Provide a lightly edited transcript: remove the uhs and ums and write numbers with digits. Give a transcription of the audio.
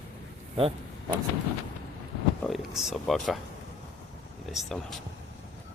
Да, Максик? Ой, як собака. Десь там.